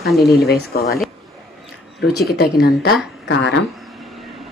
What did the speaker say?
అన్ని నీళ్ళు వేసుకోవాలి. రుచికి తగినంత కారం.